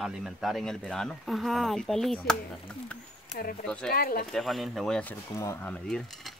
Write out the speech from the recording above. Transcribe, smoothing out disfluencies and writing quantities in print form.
Alimentar en el verano. Ajá, el palito. Entonces, Stephanie, le voy a hacer como a medir.